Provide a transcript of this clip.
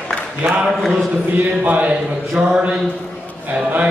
The article is defeated by a majority at